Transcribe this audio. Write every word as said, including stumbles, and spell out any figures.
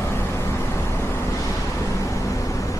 (no speech)